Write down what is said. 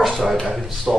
Side, I've installed.